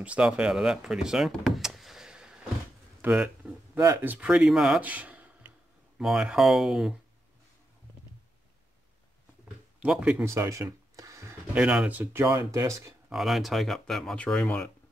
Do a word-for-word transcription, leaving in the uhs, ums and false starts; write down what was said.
Stuff out of that pretty soon. But that is pretty much my whole lockpicking station. Even though it's a giant desk, I don't take up that much room on it.